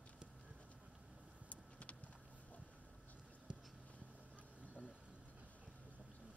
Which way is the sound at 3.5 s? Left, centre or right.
Right.